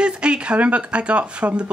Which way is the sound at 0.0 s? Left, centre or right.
Right.